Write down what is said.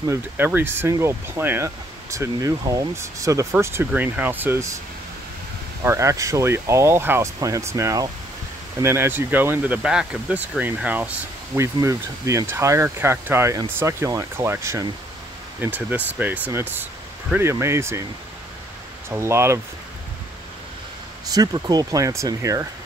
Moved every single plant to new homes. So the first two greenhouses are actually all houseplants now. And then as you go into the back of this greenhouse, we've moved the entire cacti and succulent collection into this space, and it's pretty amazing. It's a lot of super cool plants in here.